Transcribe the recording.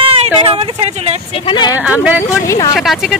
তো আমাদের ছেড়ে চলে যাচ্ছে। এখানে আমরা এখন কাছে।